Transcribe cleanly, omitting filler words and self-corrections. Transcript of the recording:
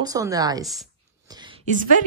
Also on the eyes. It's very